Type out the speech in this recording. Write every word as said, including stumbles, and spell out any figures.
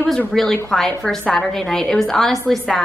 It was really quiet for Saturday night. It was honestly sad.